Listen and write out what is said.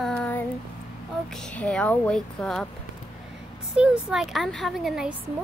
Okay, I'll wake up. Seems like I'm having a nice morning.